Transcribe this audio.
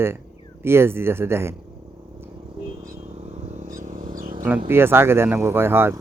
পেঁয়াজ দিতেছে দেখেন। বললাম পেঁয়াজ আগে দেন না, কয় হয়।